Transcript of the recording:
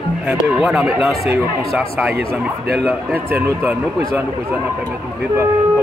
Enben, Wanament lan, se yo konsa sa ye, zanmi fidèl entènot, nou prezan, nou prezan, n ap pèmèt ou viv.